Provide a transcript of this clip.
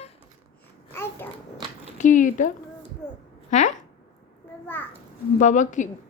কি এটা? হ্যাঁ বাবা কি?